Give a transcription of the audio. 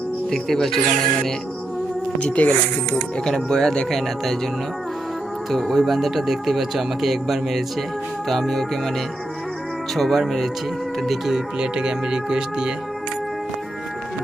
দেখতে পাচ্ছ এখানে মানে জিতে গেলাম, কিন্তু এখানে বয়া দেখায় না তাই জন্য। তো ওই বান্দাটা দেখতে পাচ্ছ আমাকে একবার মেরেছে, তো আমি ওকে মানে ছবার মেরেছি। তো দেখি ওই প্লেয়ারটাকে আমি রিকোয়েস্ট দিয়ে।